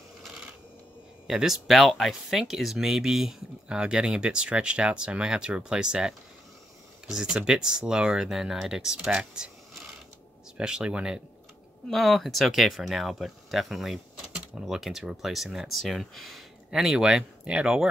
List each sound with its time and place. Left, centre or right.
1.2 s speech: centre
10.6 s speech: centre
11.9 s speech: centre
16.7 s speech: centre